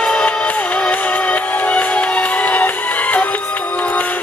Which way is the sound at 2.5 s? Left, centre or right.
Left.